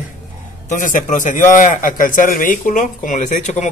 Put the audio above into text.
Entonces se procedió a calzar el vehículo, como les he dicho cómo